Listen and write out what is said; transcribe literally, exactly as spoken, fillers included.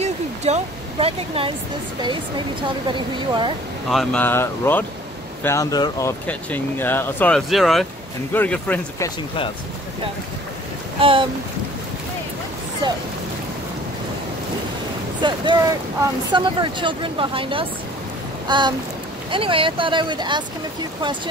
You who don't recognize this face, maybe tell everybody who you are. I'm uh, Rod, founder of Catching, uh, sorry, of Zero, and very good friends of Catching Clouds. Okay. Um, so, so there are um, some of our children behind us. Um, anyway, I thought I would ask him a few questions.